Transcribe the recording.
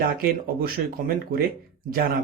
ডাকেন অবশ্যই কমেন্ট করে জানাবেন।